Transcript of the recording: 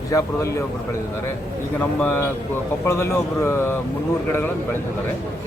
ಬಿಜಾಪುರದಲ್ಲಿ ಒಬ್ಬರು ಬೆಳೆದಿದ್ದಾರೆ. ಈಗ ನಮ್ಮ ಕೊಪ್ಪಳದಲ್ಲಿ ಒಬ್ಬರು 300 ಗಿಡಗಳನ್ನು ಬೆಳೆದಿದ್ದಾರೆ.